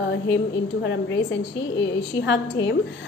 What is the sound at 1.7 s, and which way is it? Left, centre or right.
A woman's voice, left.